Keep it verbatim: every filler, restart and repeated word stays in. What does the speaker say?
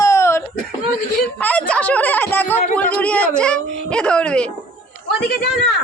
আরে যা সরে আয়, দেখো ফুল ঝুড়ি হচ্ছে, এ ধরবে। ওদিকে যাও না।